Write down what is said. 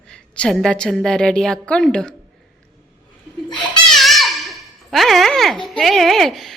ಚಂದ ಚಂದ ರೆಡಿ ಹಾಕ್ಕೊಂಡು. ಏ.